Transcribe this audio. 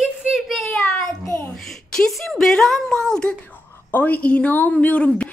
Kesin Beren mı aldı? Ay inanmıyorum.